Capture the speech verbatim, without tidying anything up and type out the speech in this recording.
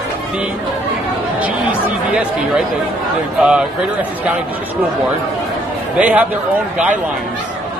The G E C D S B, right, the, the uh, Greater Essex County District School Board, they have their own guidelines.